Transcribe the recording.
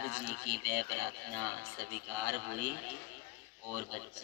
जी की वह प्रार्थना स्वीकार हुई और बच्चे।